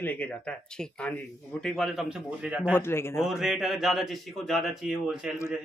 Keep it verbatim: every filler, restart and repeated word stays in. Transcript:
लेके जाता है। ठीक। हाँ जी, बुटीक वाले तो हमसे बहुत ले जाता है। बहुत लेके जाते हैं। और रेट अगर ज्यादा किसी को ज्यादा चाहिए होलसेल में जैसे।